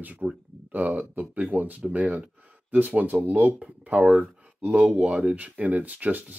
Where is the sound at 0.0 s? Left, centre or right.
Right.